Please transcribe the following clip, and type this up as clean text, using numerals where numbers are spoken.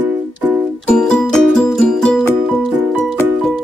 (no speech)